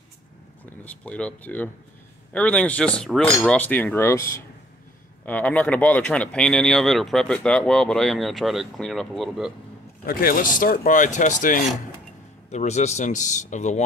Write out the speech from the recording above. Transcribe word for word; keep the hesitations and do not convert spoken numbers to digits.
Clean this plate up too. Everything's just really rusty and gross. Uh, I'm not gonna bother trying to paint any of it or prep it that well, but I am gonna try to clean it up a little bit. Okay, let's start by testing the resistance of the